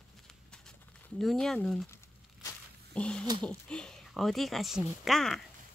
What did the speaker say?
눈이야, 눈. 어디 가십니까?